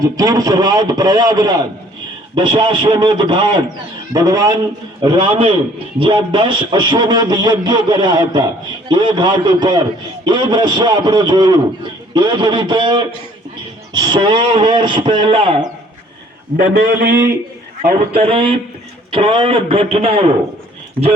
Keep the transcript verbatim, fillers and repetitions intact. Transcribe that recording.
તીર્થરાજ પ્રયાગરાજ, દશાશ્વમેધ ઘાટ, ભગવાન રામે જ્યાં દસ અશ્વમેધ યજ્ઞો કર્યા હતા એ ઘાટ ઉપર એ દ્રશ્ય આપણે જોયું. એ જ રીતે સો વર્ષ પહેલા બનેલી અવતરિત ત્રણ ઘટનાઓ જે.